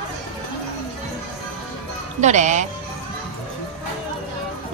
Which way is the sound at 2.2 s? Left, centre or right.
Right.